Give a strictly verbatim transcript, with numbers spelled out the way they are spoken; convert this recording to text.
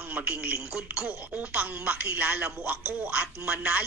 Maging lingkod ko upang makilala mo ako at manalo.